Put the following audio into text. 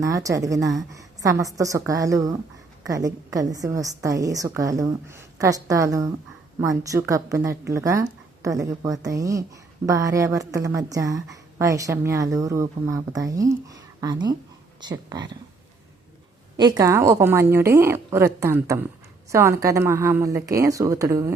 చదివిన సమస్త సుఖాలు కలిసి వస్తాయి. సుఖాలు కష్టాలు మంచు కప్పినట్లుగా తొలగిపోతాయి. భార్యాభర్తల మధ్య వైషమ్యాలు రూపుమాపుతాయి అని చెప్పారు. ఇక ఉపమన్యుడి వృత్తాంతం. శౌనకాది మహాములకి సూతుడు.